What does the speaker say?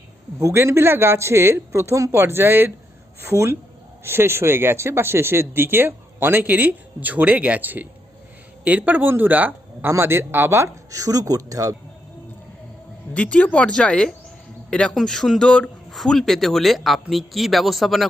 বুগেনভিলা গাছের প্রথম পর্যায়ের ফুল শেষ হয়ে গেছে বা শেষের দিকে অনেকেরই ঝরে গেছে। এরপর বন্ধুরা আমাদের আবার শুরু করতে হবে। দ্বিতীয় পর্যায়ে এরকম সুন্দর ফুল পেতে হলে আপনি কি ব্যবস্থাপনা